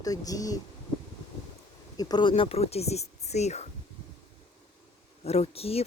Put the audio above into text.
Тоді і на протязі цих років.